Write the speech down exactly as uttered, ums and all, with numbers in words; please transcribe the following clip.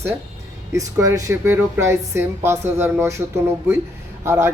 Square শেপেরও price same পাঁচ হাজার নয়শত নব্বই। আর।